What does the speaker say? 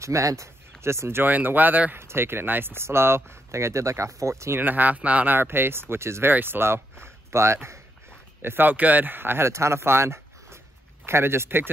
Meant just enjoying the weather, taking it nice and slow. I think I did like a 14.5 mile an hour pace, which is very slow, but it felt good. I had a ton of fun. Kind of just picked